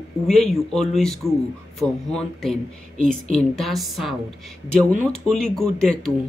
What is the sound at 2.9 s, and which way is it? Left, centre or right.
Speech, right.